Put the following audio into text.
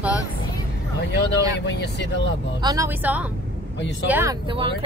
Bugs. Oh, you'll know when you see the love bugs. Oh no, we saw them. Oh, you saw them? The one.